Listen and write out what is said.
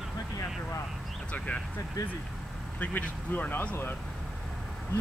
Clicking after a while. That's okay. It's like busy. I think we just blew our nozzle out.